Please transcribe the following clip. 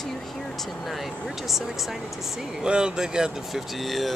You here tonight? We're just so excited to see you. Well, they got the 50-year.